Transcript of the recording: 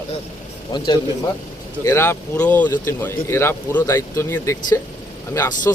Panchayat member, এরা পুরো জ্যোতির্ময়, এরা পুরো দায়িত্ব নিয়ে দেখছে। আমি আশ্বস্ত।